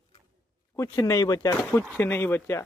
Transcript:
कुछ नहीं बचा, कुछ नहीं बचा।